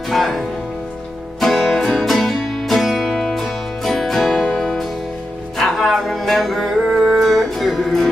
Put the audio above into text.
I remember.